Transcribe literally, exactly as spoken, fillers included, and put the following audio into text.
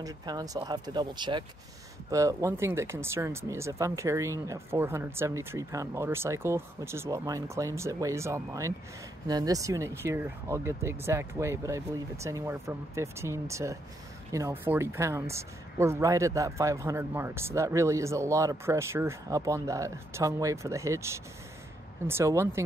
Pounds. I'll have to double check. But one thing that concerns me is if I'm carrying a four hundred seventy-three pound motorcycle, which is what mine claims it weighs online, and then this unit here, I'll get the exact weight, but I believe it's anywhere from fifteen to, you know, forty pounds. We're right at that five hundred mark, so that really is a lot of pressure up on that tongue weight for the hitch. And so one thing